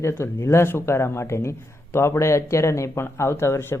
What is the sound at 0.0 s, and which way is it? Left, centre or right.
Speech, left.